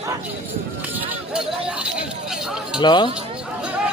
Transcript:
Hello.